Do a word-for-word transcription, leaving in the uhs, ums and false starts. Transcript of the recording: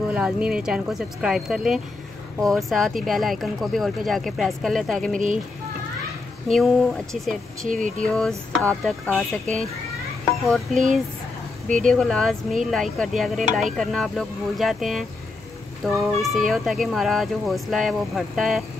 वो लाजमी मेरे चैनल को सब्सक्राइब कर लें और साथ ही बेल आइकन को भी ऑल पे जाके प्रेस कर लें ताकि मेरी न्यू अच्छी से अच्छी वीडियोस आप तक आ सकें। और प्लीज़ वीडियो को लाजमी लाइक कर दिया करें। लाइक करना आप लोग भूल जाते हैं तो इससे ये होता है कि हमारा जो हौसला है वो बढ़ता है।